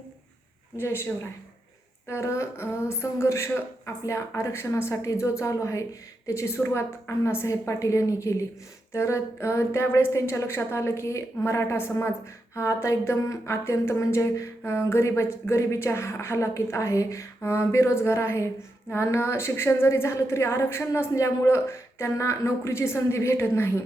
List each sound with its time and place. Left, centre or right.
0.8 s speech: left